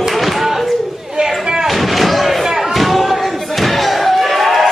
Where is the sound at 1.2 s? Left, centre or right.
Right.